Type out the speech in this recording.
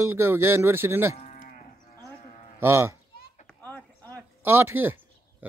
गया यूनिवर्सिटी ने? हाँ। 8 के।